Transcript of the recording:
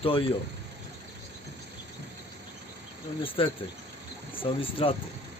To i o. No niestety, są i straty.